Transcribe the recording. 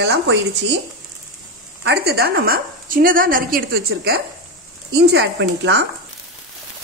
எல்லாம் போயிடுச்சு. அடுத்ததா நம்ம சின்னதாக நறுக்கி எடுத்து வச்சிருக்க இஞ்சி ஆட் பண்ணிக்கலாம்.